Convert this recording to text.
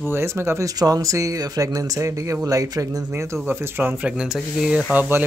है, इसमें काफ़ी स्ट्रॉन्ग सी फ्रेगनेंस है, ठीक है, वो लाइट फ्रेगनेंस नहीं है, तो काफ़ी स्ट्रॉन्ग फ्रेगनेंस है, क्योंकि ये हर्ब वाले।